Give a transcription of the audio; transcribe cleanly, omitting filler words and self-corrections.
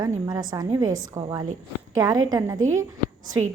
నిమ్మరసాన్ని వేసుకోవాలి. క్యారెట్ అన్నది స్వీట్.